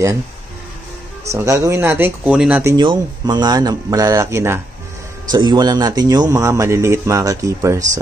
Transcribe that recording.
Yan. So, ang gagawin natin, kukunin natin yung mga malalaki na. So, iwan lang natin yung mga maliliit mga ka-keepers. So,